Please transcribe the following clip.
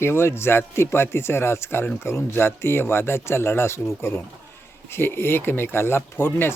केवळ जातीपातीचं राजकारण करून, जातीयवादाचा लढा सुरू करून हे एकमेकाला फोडण्याचं.